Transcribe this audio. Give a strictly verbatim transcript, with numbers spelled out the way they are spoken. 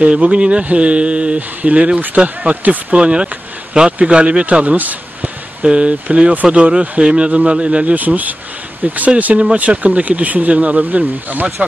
Bugün yine e, ileri uçta aktif futbol oynayarak rahat bir galibiyet aldınız. E, Playoff'a doğru emin adımlarla ilerliyorsunuz. E, kısaca senin maç hakkındaki düşüncelerini alabilir miyim? Ya maç.